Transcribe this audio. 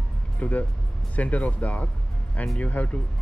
to the center of the arc, and you have to